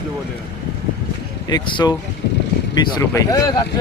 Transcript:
120 रुपये.